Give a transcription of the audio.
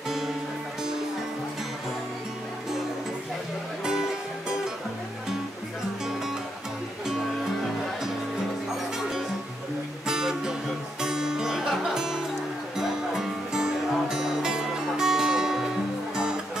(no speech)